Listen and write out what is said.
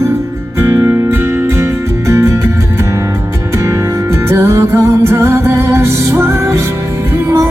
Dokąd odeszłaś?